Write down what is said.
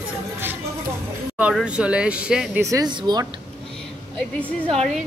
Order চলে এসছে। This is what? This is orange.